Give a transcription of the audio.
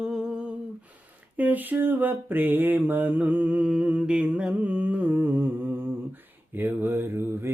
యెషువ ప్రేమ నుండి నన్ను ఎవరు?